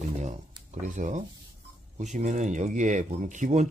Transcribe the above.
그래서 보시면은 여기에 보면 기본.